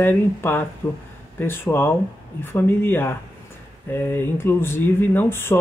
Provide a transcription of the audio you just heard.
Sério impacto pessoal e familiar, inclusive não só.